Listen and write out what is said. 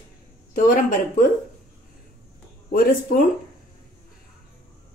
துவரம்பருப்பு 1 ஸ்பூன்.